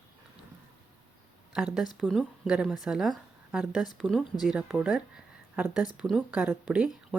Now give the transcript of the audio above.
ಅರ್ಧ ಸ್ಪೂನು ಗರಂ ಮಸಾಲ, ಅರ್ಧ spoon jeera powder, ಅರ್ಧ ಸ್ಪೂನು ಖಾರದ ಪುಡಿ.